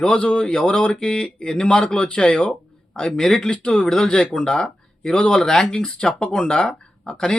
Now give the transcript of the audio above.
ఈరోజు ఎవరెవరికి ఎన్ని మార్కులు వచ్చాయో అవి మెరిట్ లిస్టు విడుదల చేయకుండా, ఈరోజు వాళ్ళ ర్యాంకింగ్స్ చెప్పకుండా కనీసం.